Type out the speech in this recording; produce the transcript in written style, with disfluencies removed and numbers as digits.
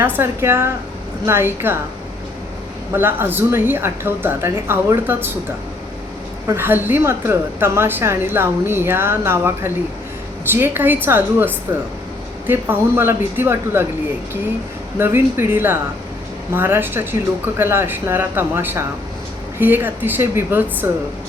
यासारख्या नायिका मला अजूनही आठवतात आणि आवडतात सुद्धा. पण हल्ली मात्र तमाशा आणि लावणी ह्या नावाखाली जे काही चालू असतं ते पाहून मला भीती वाटू लागली आहे की नवीन पिढीला महाराष्ट्राची लोककला असणारा तमाशा ही एक अतिशय बीभत्स.